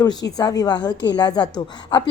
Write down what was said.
तुळशीचा विवाह केला जातो. आपल्या.